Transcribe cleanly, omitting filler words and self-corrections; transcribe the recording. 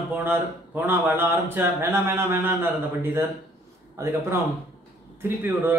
போனார். போனால் வாழ ஆரம்பிச்சா வேணாம் வேணாம் வேணான்னார் அந்த பண்டிதர். அதுக்கப்புறம் திருப்பி ஒரு